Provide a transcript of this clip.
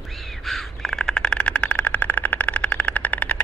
(no speech)